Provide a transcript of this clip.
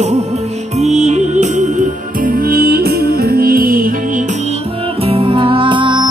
樱花。